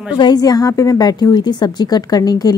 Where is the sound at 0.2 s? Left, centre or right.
Left.